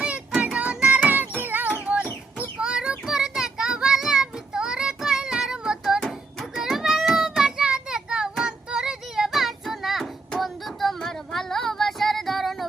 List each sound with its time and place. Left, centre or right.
0.5 s music: centre
2.6 s child singing: centre